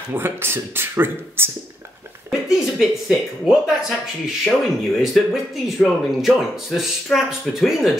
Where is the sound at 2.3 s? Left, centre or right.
Centre.